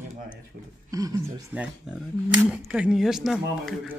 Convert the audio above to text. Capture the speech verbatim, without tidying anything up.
Снимаешь, буду. Все снять надо. Конечно.